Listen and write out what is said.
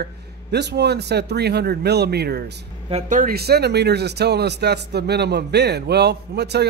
This one said 300 millimeters. That 30 centimeters is telling us that's the minimum bend. Well, I'm gonna tell you